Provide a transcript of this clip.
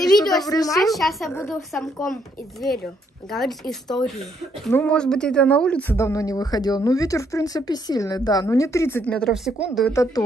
Видео снимай, сейчас я буду самком и зверю говорить историю. Ну, может быть, я на улице давно не выходила. Ну, ветер, в принципе, сильный, да. Но не 30 метров в секунду, это точно.